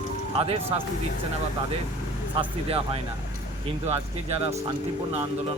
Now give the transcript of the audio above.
তাদের শাস্তি দিচ্ছে না বা তাদের শাস্তি দেওয়া হয় না। কিন্তু আজকে যারা শান্তিপূর্ণ আন্দোলন।